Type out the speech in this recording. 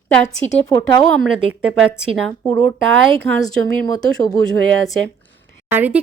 তার ছিটে ফোঁটাও আমরা দেখতে পাচ্ছি না, পুরোটাই ঘাস জমির মতো সবুজ হয়ে আছে। চারিদিক।